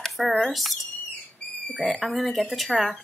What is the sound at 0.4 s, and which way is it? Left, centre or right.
Speech, centre.